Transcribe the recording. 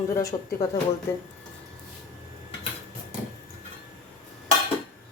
বন্ধুরা, সত্যি কথা বলতে।